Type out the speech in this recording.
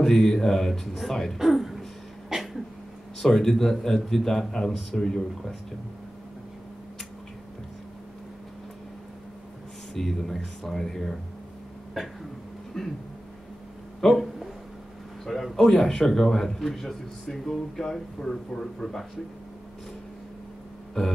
To the side. Sorry, did that answer your question? Okay, thanks. Let's see the next slide here. Oh. Sorry. Oh yeah, sure, go ahead. Would you just use a single guide for a backstick?